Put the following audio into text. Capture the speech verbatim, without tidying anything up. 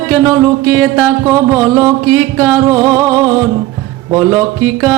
কেন লুকিয়ে থাকো বলো কি কারণ, বলো কি।